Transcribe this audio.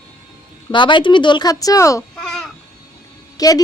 বাবাই, তুমি দোল খাচ্ছ? কে?